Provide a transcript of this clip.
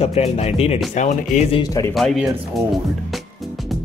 April 1987, age is 35 years old.